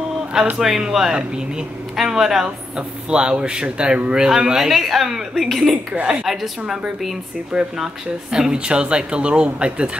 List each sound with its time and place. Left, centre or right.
0.6 s a woman's voice: centre
7.5 s speech: centre